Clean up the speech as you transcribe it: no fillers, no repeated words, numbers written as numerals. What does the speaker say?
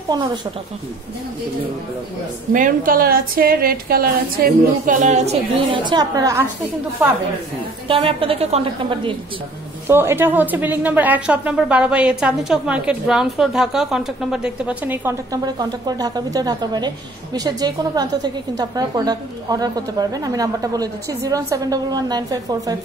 1500 টাকা। Maroon colour আছে, red colour আছে, ব্লু কালার আছে, গ্রিন আছে, আপনারা আসলে কিন্তু পাবেন। তো আমি আপনাদেরকে কন্ট্যাক্ট নাম্বার দিয়ে দিচ্ছি। তো এটা হচ্ছে building number 1, shop number 12/A, Chandni Chowk market, ground floor, Dhaka. Contact number দেখতে পাচ্ছেন, এই কন্ট্যাক্ট নাম্বারে কন্ট্যাক্ট করে ঢাকার ভিতরে, ঢাকার বাইরে, বিশ্বের যে কোনো প্রান্ত থেকে কিন্তু আপনারা প্রোডাক্ট অর্ডার করতে পারবেন। আমি নাম্বারটা বলে দিচ্ছি, 017119545।